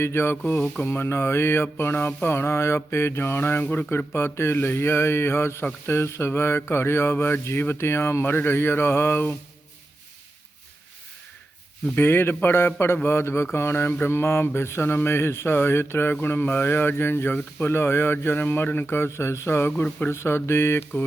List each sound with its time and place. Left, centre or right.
0.0 s mantra: left
11.9 s mantra: left
19.7 s mantra: centre
20.1 s mantra: left